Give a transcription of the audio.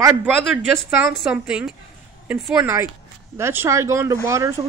My brother just found something in Fortnite. Let's try to go underwater so we